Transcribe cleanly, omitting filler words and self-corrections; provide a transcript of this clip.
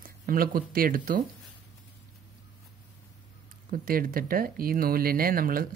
നമ്മൾ കുത്തിയെടുത്തു. കുത്തിയെടുത്തിട്ട് ഈ നൂലിനെ നമ്മൾ